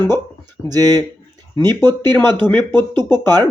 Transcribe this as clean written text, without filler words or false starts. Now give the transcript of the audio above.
যে নিপত্তির মাধ্যমে প্রত্যুপকার।